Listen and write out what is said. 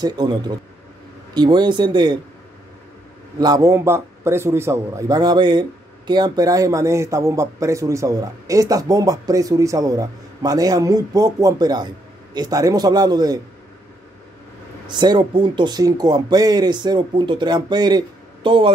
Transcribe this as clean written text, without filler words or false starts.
O neutro. Y voy a encender la bomba presurizadora. Y van a ver qué amperaje maneja esta bomba presurizadora. Estas bombas presurizadoras manejan muy poco amperaje. Estaremos hablando de 0.5 amperes, 0.3 amperes. Todo va a